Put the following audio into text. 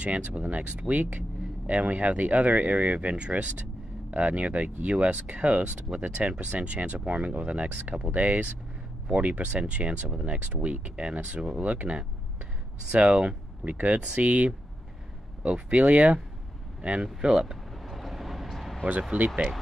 Chance over the next week. And we have the other area of interest near the U.S. coast with a 10% chance of forming over the next couple days, 40% chance over the next week. And this is what we're looking at. So we could see Ophelia and Philip. Or is it Felipe?